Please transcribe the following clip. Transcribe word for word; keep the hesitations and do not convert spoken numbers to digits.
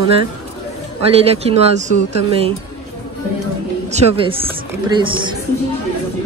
Né? Olha ele aqui no azul também. Deixa eu ver o preço.